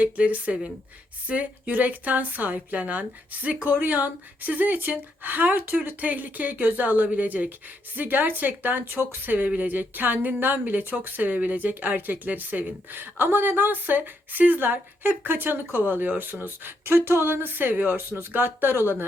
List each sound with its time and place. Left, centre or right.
0.0 s a woman's voice: right